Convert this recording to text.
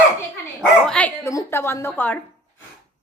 ও, এই মুখটা বন্ধ কর।